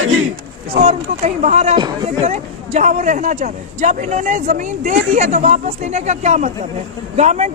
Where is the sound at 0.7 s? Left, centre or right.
Right.